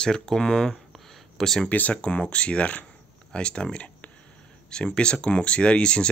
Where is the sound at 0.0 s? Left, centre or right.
Centre.